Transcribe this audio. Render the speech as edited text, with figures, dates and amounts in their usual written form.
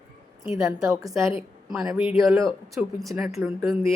ఇదంతా ఒకసారి మన వీడియోలో చూపించినట్లు ఉంటుంది.